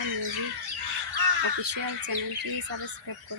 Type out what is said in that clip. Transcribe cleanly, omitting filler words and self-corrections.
Music official চ্যানেলটি subscribe.